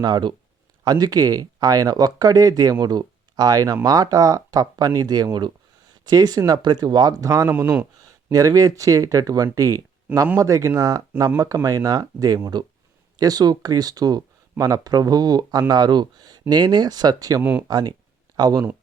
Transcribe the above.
అందుకే ఆయన ఒక్కడే దేవుడు, ఆయన మాట తప్పని దేవుడు, చేసిన ప్రతి వాగ్దానమును నెరవేర్చేటటువంటి నమ్మదగిన నమ్మకమైన దేవుడు. యేసుక్రీస్తు మన ప్రభువు అన్నారు, నేనే సత్యము అని. అవును.